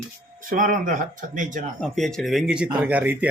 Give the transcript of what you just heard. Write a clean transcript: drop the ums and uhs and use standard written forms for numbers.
ಸುಮಾರು ಒಂದು 10-15 ಜನ. PhD ವ್ಯಂಗ್ಯ ಚಿತ್ರಕಾರ ರೀತಿ.